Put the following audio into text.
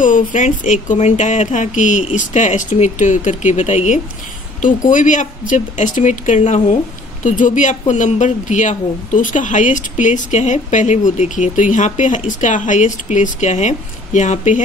तो फ्रेंड्स, एक कमेंट आया था कि इसका एस्टिमेट करके बताइए। तो कोई भी आप जब एस्टिमेट करना हो तो जो भी आपको नंबर दिया हो तो उसका हाईएस्ट प्लेस क्या है पहले वो देखिए। तो यहाँ पे इसका हाईएस्ट प्लेस क्या है, यहाँ पे है।